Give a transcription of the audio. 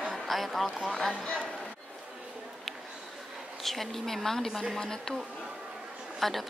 Ayat Al-Quran. Jadi memang di mana-mana tuh ada.